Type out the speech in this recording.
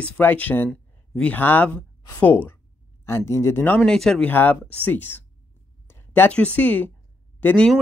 Fraction we have 4, and in the denominator we have 6. That you see, the